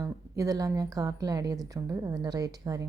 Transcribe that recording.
ഇതെല്ലാം ഞാൻ കാർട്ടിൽ ആഡ് ചെയ്തിട്ടുണ്ട്. അതിന്റെ റേറ്റ് കാര്യങ്ങൾ.